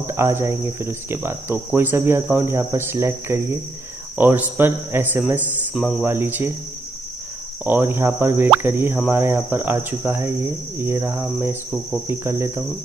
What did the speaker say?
आ जाएंगे फिर उसके बाद। तो कोई सा भी अकाउंट यहाँ पर सिलेक्ट करिए और उस पर SMS मंगवा लीजिए और यहाँ पर वेट करिए। हमारे यहाँ पर आ चुका है, ये रहा। मैं इसको कॉपी कर लेता हूँ।